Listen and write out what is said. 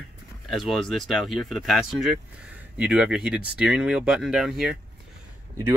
as well as this dial here for the passenger. You do have your heated steering wheel button down here. You do